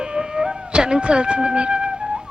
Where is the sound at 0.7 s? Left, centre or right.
Right.